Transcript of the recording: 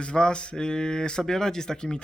Z Was sobie radzi z takimi